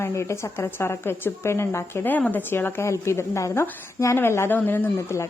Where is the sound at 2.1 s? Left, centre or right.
Left.